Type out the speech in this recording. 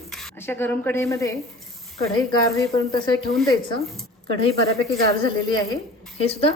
अशा गरम कढईमध्ये कढई गार होईपर्यंत असं ठेवून द्यायचं. कढई बऱ्यापैकी गार झालेली आहे. हे सुद्धा.